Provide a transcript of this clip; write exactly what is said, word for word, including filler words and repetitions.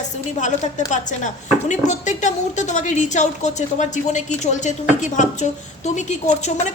উনি ভালো থাকতে পারছে না। উনি প্রত্যেকটা মুহূর্তে তোমাকে রিচ আউট করছে, তোমার জীবনে কি চলছে, তুমি কি ভাবছো, তুমি কি করছো, মানে।